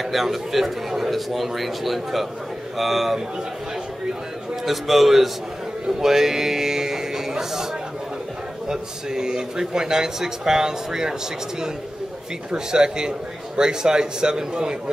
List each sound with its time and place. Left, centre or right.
0.0 s speech: centre
4.6 s speech: centre
5.9 s music: centre
8.6 s speech: centre
12.4 s a man's voice: centre